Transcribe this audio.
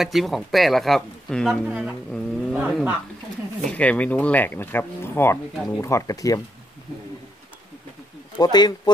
จิ้มของแต้แล้วครับ นี่แค่เมนูแรกนะครับ ทอดหนูทอดกระเทียม โปรตีน